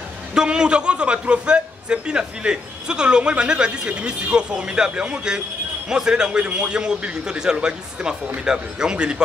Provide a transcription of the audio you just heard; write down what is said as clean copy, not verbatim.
Donc moto akozwa batrophée, c'est Bina Filet. So tolongoli baneti badisque ebimi sikoyo formidable yango moke mosele dango ye moko Bill Clinton déjà alobaki système formidable yango moke.